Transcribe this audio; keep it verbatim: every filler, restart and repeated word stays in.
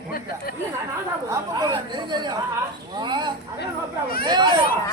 இல்ல, நான் நான் சாப்பிடுவேன். ஆமா, தெரியும், தெரியும். வா. அதெல்லாம் no problem. ஏய்.